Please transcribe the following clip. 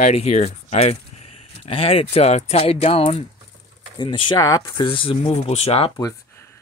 Of here. I had it tied down in the shop because this is a movable shop with